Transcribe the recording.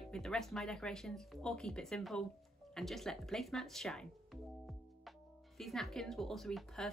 With the rest of my decorations, or keep it simple and just let the placemats shine. These napkins will also be perfect.